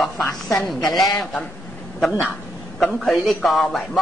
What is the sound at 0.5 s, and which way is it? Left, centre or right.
Speech, centre.